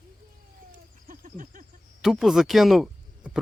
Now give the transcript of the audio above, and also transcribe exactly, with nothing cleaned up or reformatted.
Тупо закинув.